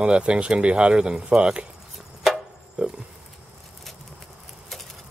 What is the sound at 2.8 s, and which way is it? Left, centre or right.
Speech, centre.